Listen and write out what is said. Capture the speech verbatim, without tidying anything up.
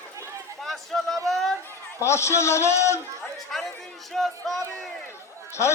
পাঁচশো লবণ, পাঁচশো লবণ, সাড়ে তিনশো সয়াবিন। সাড়ে।